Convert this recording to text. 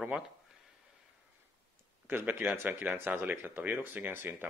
Közben 99% lett a véroxigén szintem.